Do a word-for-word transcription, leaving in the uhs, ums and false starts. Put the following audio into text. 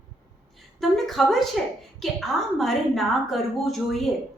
તમને ખબર છે કે આ મારે ના કરવું જોઈએ.